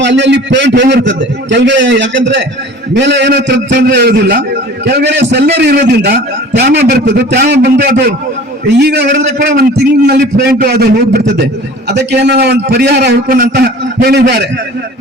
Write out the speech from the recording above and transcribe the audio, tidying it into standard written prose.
ಅಲ್ಲಿ ಅಲ್ಲಿ ಪೇಂಟ್ ಹೋಗಿರ್ತದೆ ಕೆಳಗಡೆ. ಯಾಕಂದ್ರೆ ಮೇಲೆ ಏನೋ ತೊಂದರೆ ಇರೋದಿಲ್ಲ, ಕೆಳಗಡೆ ಸೆಲ್ಲರ್ ಇರೋದ್ರಿಂದ ತ್ಯಾಮ ಬರ್ತದೆ. ತ್ಯಾಮ ಬಂದು ಅದು ಈಗ ಹೊಡೆದ್ರೆ ಕೂಡ ಒಂದ್ ತಿಂಗಳಿನಲ್ಲಿ ಪೇಂಟ್ ಅದು ಹೋಗ್ಬಿಡ್ತದೆ. ಅದಕ್ಕೆ ಏನಾರ ಒಂದು ಪರಿಹಾರ ಹುಡ್ಕೊಂಡಂತ ಹೇಳಿದ್ದಾರೆ.